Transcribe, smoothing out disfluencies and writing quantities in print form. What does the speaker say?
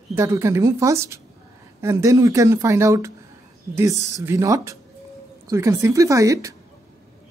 That we can remove first, and then we can find out this V naught. So we can simplify it.